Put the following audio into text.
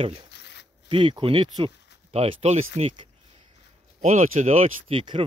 Krvlju. Pij kunicu, taj stolisnik, ono će da očisti krv.